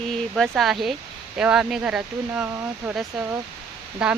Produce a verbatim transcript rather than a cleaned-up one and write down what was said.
बस आहे, तेव्हा आम्ही घरातून अ, थोडंसं दहा.